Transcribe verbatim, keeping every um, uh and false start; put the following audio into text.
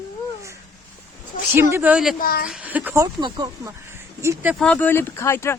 Şimdi böyle korkma korkma. İlk defa böyle bir kaydırak.